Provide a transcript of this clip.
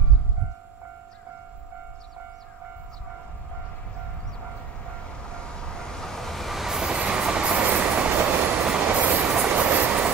(no speech)